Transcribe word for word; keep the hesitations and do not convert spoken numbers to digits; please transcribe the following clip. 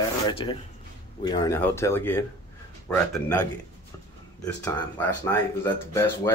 Right there. We are in a hotel again. We're at the Nugget this time. Last night was at the Best Western.